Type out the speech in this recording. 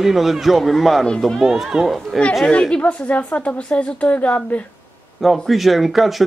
Del gioco in mano il Don Bosco e c'è lì di posto se l'ha fatta passare sotto le gambe. No, qui c'è un calcio.